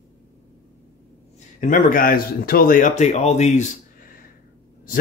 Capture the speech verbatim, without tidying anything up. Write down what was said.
And remember, guys, until they update all these